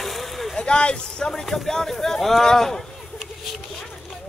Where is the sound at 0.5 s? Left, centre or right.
Left.